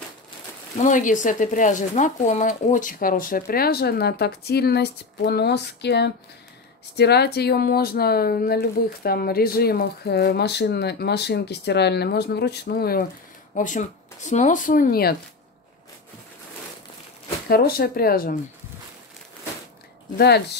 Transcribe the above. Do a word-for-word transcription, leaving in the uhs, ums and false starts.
Многие с этой пряжей знакомы. Очень хорошая пряжа на тактильность, по носке. Стирать ее можно на любых там режимах машины, машинки стиральной, можно вручную. В общем, сносу нет. Хорошая пряжа. Дальше.